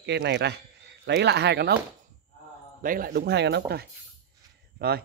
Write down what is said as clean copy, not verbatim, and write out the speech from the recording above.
Cái này ra, lấy lại hai con ốc, lấy lại đúng hai con ốc thôi. Rồi.